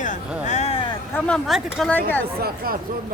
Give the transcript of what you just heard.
He, tamam, hadi kolay gelsin. Sakat.